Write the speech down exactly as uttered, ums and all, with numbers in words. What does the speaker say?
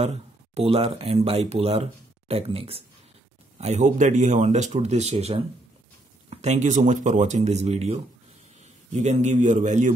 Polar and bipolar techniques. I hope that you have understood this session. Thank you so much for watching this video. You can give your valuable